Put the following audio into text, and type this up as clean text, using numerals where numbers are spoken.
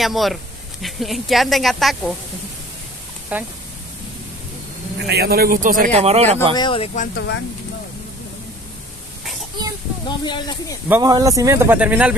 Amor, que anda en ataco. Franco. Ya no le gustó ser camarógrafa. Ya no veo de cuánto van. No, mira el nacimiento. Vamos a ver el nacimiento para terminar el